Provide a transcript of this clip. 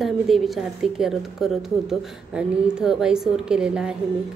आम्ही देवीची आरती करत करत होतो आणि इथं वाईस ओव्हर केलेला आहे मी.